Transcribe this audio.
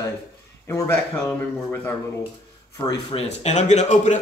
And we're back home and we're with our little furry friends. And I'm going to open up.